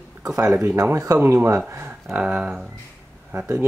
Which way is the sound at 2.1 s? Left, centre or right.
Centre.